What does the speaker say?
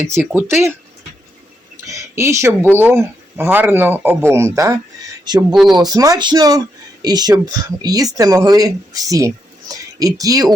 Ці кути, і щоб було гарно обом, да? Щоб було смачно і щоб їсти могли всі. І ті, у